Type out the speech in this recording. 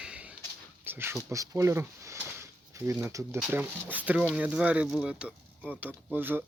Це що по спойлеру. Відповідно, тут, де прям стрьомні двері були, то отак поза.